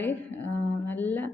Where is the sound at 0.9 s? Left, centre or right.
Centre.